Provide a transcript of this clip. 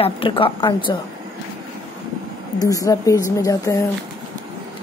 Chapter का answer. दूसरा page में जाते हैं।